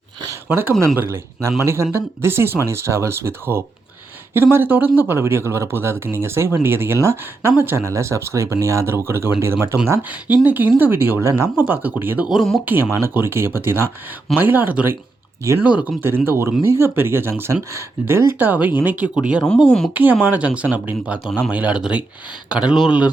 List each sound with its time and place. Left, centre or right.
0.4 s speech: right
10.0 s speech: centre
11.6 s speech: right
12.4 s speech: centre
12.6 s speech: right; by 19.4 s centre
19.6 s speech: centre
19.9 s speech: right